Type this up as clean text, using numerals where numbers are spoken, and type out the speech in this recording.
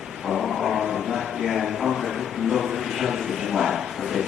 ผอ.สำนักงานป้องกันควบคุมโรครับผิดชอบจังหวัดเกษตร